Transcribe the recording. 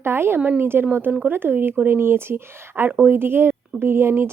তাই আমার নিজের মতন করে তৈরি করে নিয়েছি। আর ওইদিকে বিরিয়ানি।